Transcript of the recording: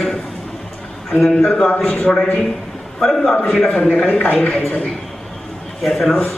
आणि नंतर द्वादशी सोडायची, परत द्वादशीला संध्याकाळी काही खायचं नाही. याचं नाव.